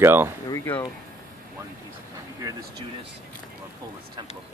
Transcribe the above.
Go. Here we go. One piece of time. You hear this, Judas? I'm gonna pull this temple.